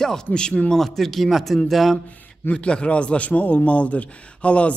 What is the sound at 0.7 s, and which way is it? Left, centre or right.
A man's voice, centre.